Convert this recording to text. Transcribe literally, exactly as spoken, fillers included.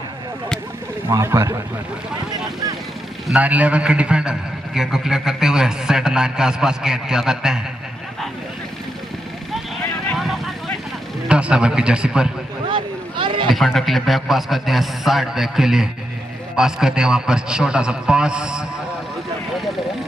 वहां पर nine eleven के डिफेंडर गेंद को क्लियर करते हुए सेंटर लाइन के आसपास गेंद क्या करते हैं। दस नंबर की जर्सी पर डिफेंडर के लिए बैक पास करते हैं, साइड बैक के लिए पास करते हैं, वहां पर छोटा सा पास।